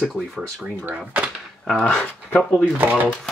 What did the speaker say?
Basically for a screen grab. A couple of these bottles.